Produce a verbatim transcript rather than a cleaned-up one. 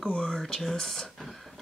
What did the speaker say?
Gorgeous.